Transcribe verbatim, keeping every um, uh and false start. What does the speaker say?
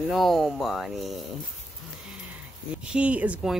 No, Bunny. He is going.